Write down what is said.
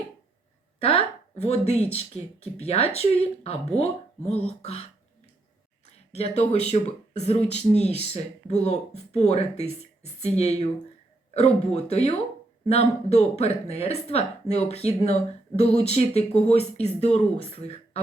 Та водички кип'ячої або молока. Для того, щоб зручніше було впоратись з цією роботою, нам до партнерства необхідно долучити когось із дорослих.